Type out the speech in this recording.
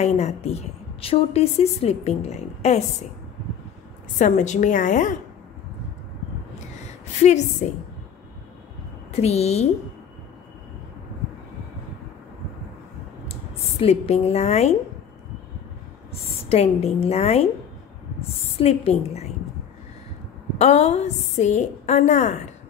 Line आती है, छोटी सी स्लीपिंग लाइन ऐसे। समझ में आया? फिर से 3 sleeping line, standing line, sleeping line. अ से अनार।